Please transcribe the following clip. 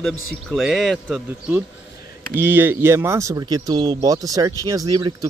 Da bicicleta, de tudo. E é massa porque tu bota certinho as libras que tu